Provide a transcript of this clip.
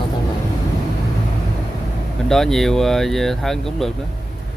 Mình đo nhiều hơn cũng được nữa.